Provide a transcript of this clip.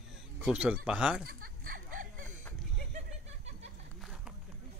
खूबसूरत पहाड़।